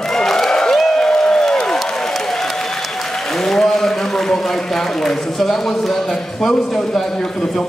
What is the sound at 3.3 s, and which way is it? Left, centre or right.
A man's voice, centre.